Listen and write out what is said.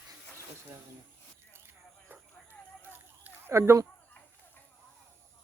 একদম।